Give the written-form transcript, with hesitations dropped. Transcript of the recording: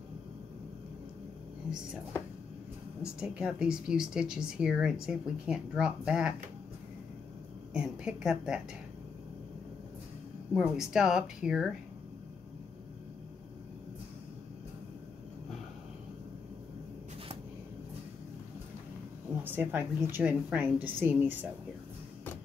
So let's take out these few stitches here and see if we can't drop back and pick up that where we stopped here. And I'll see if I can get you in frame to see me sew here.